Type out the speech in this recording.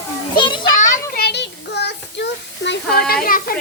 All credit goes to my photographer.